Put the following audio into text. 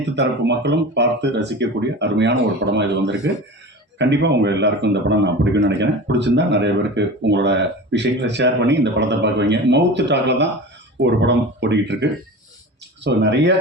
தரப்பு மக்களும் பார்த்து ரசிக்கக்கூடிய அருமையான ஒரு படமாக இது வந்திருக்கு. கண்டிப்பாக உங்கள் எல்லாருக்கும் இந்த படம் நான் பிடிக்கும்னு நினைக்கிறேன். பிடிச்சிருந்தா நிறைய பேருக்கு உங்களோட விஷயங்களை ஷேர் பண்ணி இந்த படத்தை பார்க்க வைங்க. மவுத்து டாக்கில் தான் ஒரு படம் ஓடிக்கிட்டு இருக்கு. ஸோ நிறைய.